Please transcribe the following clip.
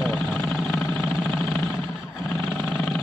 ดครับ